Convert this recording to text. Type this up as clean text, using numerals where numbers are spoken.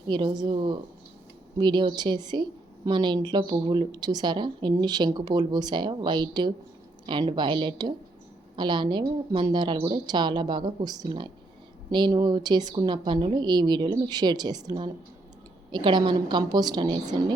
ఈరోజు వీడియో వచ్చేసి మన ఇంట్లో పువ్వులు చూసారా ఎన్ని శంకు పువ్వులు పూసాయో, white and violet, అలానే మందారాలు కూడా చాలా బాగా పూస్తున్నాయి. నేను చేసుకున్న పనులు ఈ వీడియోలో మీకు షేర్ చేస్తున్నాను. ఇక్కడ మనం కంపోస్ట్ అనేసి.